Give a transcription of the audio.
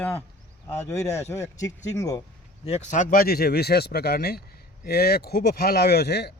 આ જોઈ રહ્યા છો એક ચિચિંગો, જે એક શાકભાજી છે વિશેષ પ્રકારની, એ ખૂબ ફાલ આવ્યો છે.